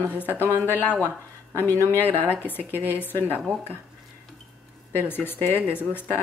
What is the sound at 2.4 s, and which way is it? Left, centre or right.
Speech, left.